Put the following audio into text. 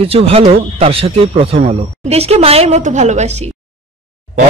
কিছু ভালো, তার সাথে প্রথম আলো। দেশকে মায়ের মতো ভালোবাসি।